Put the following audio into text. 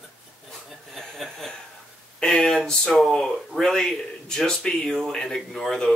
And so, really, just be you and ignore